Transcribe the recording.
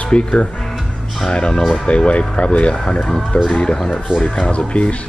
Speaker. I don't know what they weigh, probably 130 to 140 pounds a piece.